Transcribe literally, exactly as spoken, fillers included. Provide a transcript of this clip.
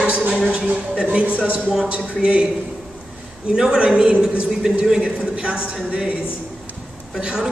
Source of energy that makes us want to create. You know what I mean because we've been doing it for the past ten days. But how to